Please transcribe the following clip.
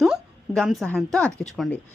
Gum సహాయంతో అతికించుకోండి.